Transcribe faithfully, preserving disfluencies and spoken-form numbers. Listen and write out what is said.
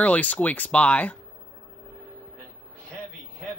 Barely squeaks by. Heavy, heavy.